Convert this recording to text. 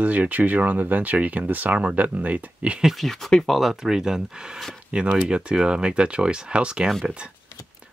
This is your choose your own adventure. You can disarm or detonate. If you play Fallout 3, then you know you get to make that choice. House Gambit.